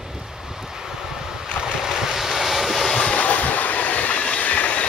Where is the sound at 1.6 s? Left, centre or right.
Centre.